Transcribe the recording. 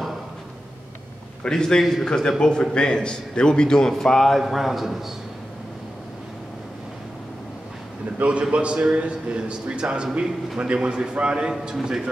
For these ladies, because they're both advanced, they will be doing 5 rounds of this. And the Build Your Butt series is 3 times a week, Monday, Wednesday, Friday, Tuesday,